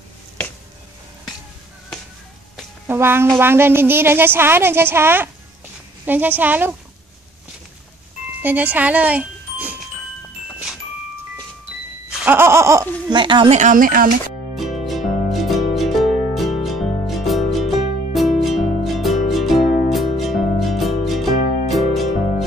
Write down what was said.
ระวังระวังเดินดีๆเดินช้าๆเดินช้าๆ เดินช้าๆลูก เดินช้าๆเลย อ๋ออ๋ออ๋อไม่เอาไม่เอาไม่เอาไม่